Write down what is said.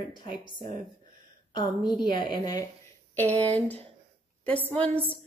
Types of media in it. And this one's